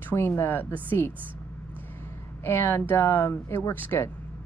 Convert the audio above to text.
Between the seats, and it works good.